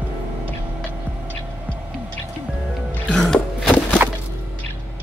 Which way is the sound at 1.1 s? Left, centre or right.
Right.